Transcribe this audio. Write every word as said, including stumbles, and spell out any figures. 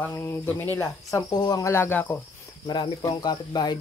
Ang dumi nila. Sampu ho ang alaga ko. Marami po ang kapitbahay.